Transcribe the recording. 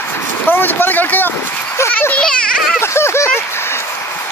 할아버지 빨리 갈 거야? 아니야.